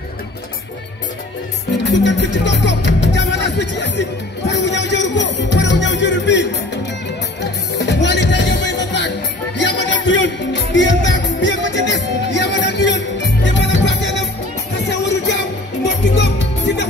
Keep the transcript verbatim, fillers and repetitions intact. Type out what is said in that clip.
Dukat bi ci koom-koom jamalaas bi ci esti farawu ñaaw jëru ko farawu ñaaw jëru bii wali tey nga may ma baag yaa ma daan duyal duyal baag bi ma ca des yaa ma daan duyal te ma la pàtteenam xase waru jaam mbottu ngom ci.